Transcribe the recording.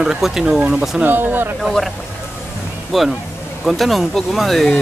Respuesta y no pasó nada. No hubo respuesta. Bueno, contanos un poco más de